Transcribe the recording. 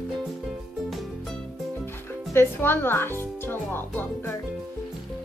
This one lasts a lot longer.